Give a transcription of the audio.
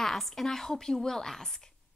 Ask, and I hope you will ask.